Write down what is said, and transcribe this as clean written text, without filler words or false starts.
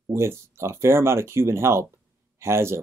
With a fair amount of Cuban help, has a